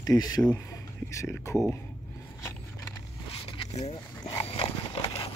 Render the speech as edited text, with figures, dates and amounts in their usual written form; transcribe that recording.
These two, these are cool. Yeah.